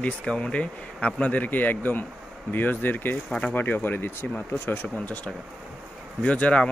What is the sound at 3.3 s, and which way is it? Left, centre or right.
Speech, centre.